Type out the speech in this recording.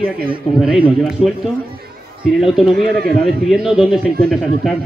Que como veréis lo lleva suelto, tiene la autonomía de que va decidiendo dónde se encuentra esa sustancia.